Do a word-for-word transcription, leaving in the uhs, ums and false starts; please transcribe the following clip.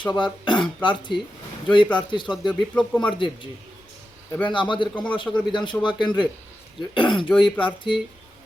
সভার প্রার্থী, জয়ী প্রার্থী শ্রদ্ধেয় বিপ্লব কুমার দেবজি এবং আমাদের কমলাসাগর বিধানসভা কেন্দ্রের জয়ী প্রার্থী।